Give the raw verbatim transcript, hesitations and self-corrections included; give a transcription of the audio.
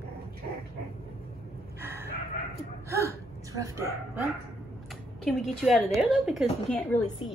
It's a rough day. Well, can we get you out of there though? Because we can't really see.